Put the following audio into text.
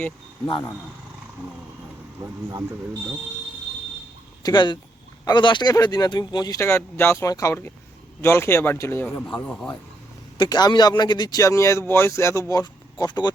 না না না, তুমি গামছা ফেরত দাও। ঠিক আছে, আমাকে 10 টাকা ফেরত দিন না, তুমি 25 টাকা যাওয়ার সময় খাবার জল খেয়ে বাড়ি চলে যাবো। এটা ভালো হয়। তো আমি আপনাকে দিচ্ছি, আপনি এত বয়স এত বয়স কষ্ট।